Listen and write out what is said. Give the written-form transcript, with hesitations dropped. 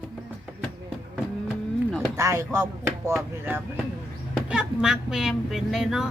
เนาะ ตายครอบครัวปอบนี่ล่ะ มันจักมักแม่มันเป็นได้เนาะ